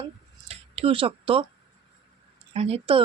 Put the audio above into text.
ठेवू शकतो आणि तळून.